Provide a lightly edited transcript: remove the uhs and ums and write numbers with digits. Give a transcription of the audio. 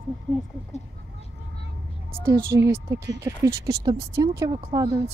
Несколько. Здесь же есть такие кирпичики, чтобы стенки выкладывать.